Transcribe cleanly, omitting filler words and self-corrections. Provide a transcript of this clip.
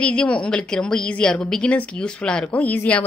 இது உங்களுக்கு ரொம்ப ஈஸியாக இருக்கும், பிகினர்ஸ்க்கு யூஸ்ஃபுல்லாக இருக்கும், ஈஸியாகவும்.